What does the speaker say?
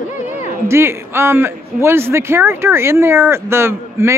Was the character in there the male?